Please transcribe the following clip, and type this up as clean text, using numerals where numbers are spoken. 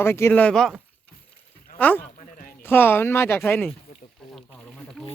เอาไปกินเลยบ่ เอ้า ท่อมันมาจากไสนี่?